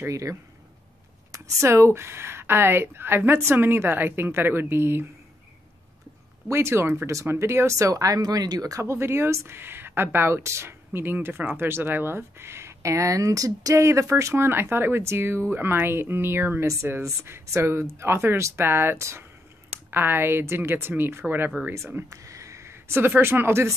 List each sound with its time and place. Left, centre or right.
0.1 s speech: right
1.4 s a woman's voice: right
6.5 s speech: right
8.9 s speech: right
13.7 s a woman's voice: right
21.7 s speech: right